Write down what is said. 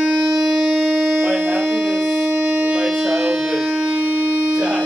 My happiness, my childhood died.